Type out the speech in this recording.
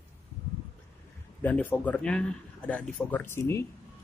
Dan defoggernya ada defogger di sini.